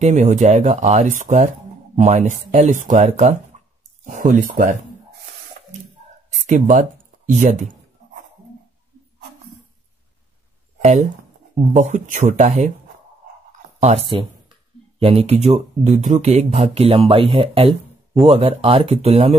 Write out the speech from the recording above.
में हो जाएगा R square minus L square का होल स्क्वायर। इसके बाद यदि L बहुत छोटा है R से, यानी कि जो द्विध्रुव के एक भाग की लंबाई है L, वो अगर R की तुलना में